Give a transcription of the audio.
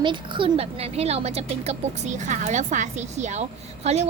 ไม่ขึ้นแบบนั้นให้เรามันจะเป็นกระปุกสีขาวและฝาสีเขียวเขาเรียก